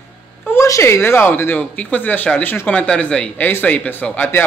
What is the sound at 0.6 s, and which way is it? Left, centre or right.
Speech, left.